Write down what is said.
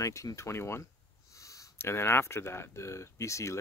1921. And then after that, the BC